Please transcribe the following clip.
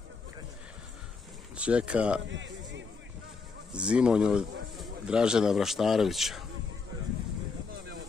Čeka Zimonj od Dražena Brašnarevića.